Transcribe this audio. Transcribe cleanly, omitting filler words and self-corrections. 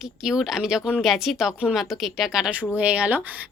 কি কিউট। আমি যখন গেছি তখন মাত্র কেকটা কাটা শুরু হয়ে গেল।